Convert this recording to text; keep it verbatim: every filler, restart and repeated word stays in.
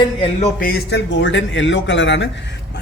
Yellow, pastel golden yellow കളറാണ്.